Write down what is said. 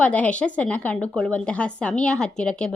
ಯಶಸ್ಸನ್ನು ಕಂಡುಕೊಳ್ಳುವಂತಹ ಸಮಯ ಹತ್ತಿರಕ್ಕೆ.